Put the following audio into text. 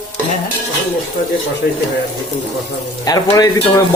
হ্যাঁ হ্যাঁ। তখন মশলা দিয়ে কষাইতে হয় আর কি, কিন্তু কষানো যায়। এরপরে দিতে হবে।